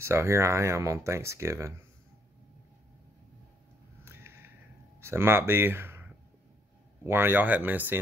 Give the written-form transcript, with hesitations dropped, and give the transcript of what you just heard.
So here I am on Thanksgiving. So it might be why y'all haven't been seeing.